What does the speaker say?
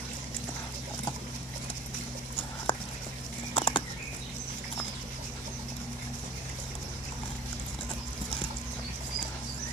(no speech)